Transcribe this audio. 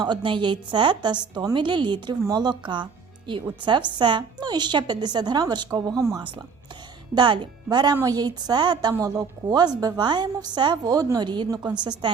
Одне яйце та 100 мл молока. І оце все. Ну і ще 50 грам вершкового масла. Далі беремо яйце та молоко, збиваємо все в однорідну консистенцію.